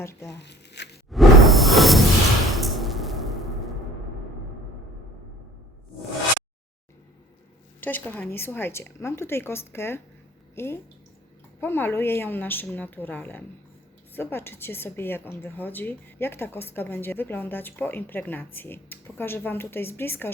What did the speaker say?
Cześć kochani, słuchajcie, mam tutaj kostkę i pomaluję ją naszym naturalem. Zobaczycie sobie, jak on wychodzi, jak ta kostka będzie wyglądać po impregnacji. Pokażę Wam tutaj z bliska.